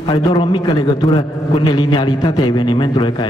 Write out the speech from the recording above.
Are doar o mică legătură cu neliniaritatea evenimentelor care